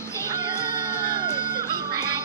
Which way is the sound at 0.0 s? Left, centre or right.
Centre.